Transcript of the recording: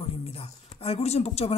입니다. 알고리즘 복잡한.